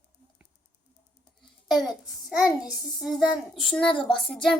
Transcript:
Evet, her neyse sizden şunlar da bahsedeceğim.